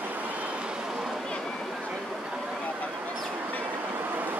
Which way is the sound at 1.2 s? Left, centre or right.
Centre.